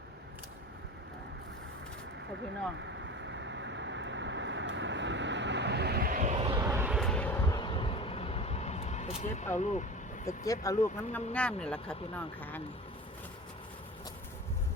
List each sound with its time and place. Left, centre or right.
2.7 s vehicle: right
6.6 s vehicle: centre; by 9.5 s left
9.6 s speech: left
10.2 s speech: centre